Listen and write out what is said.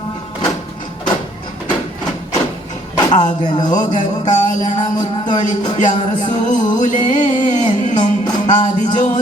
ആകലോക കാലണമുത്തൊളി യാ റസൂലേ എന്നും. ആദിജോ.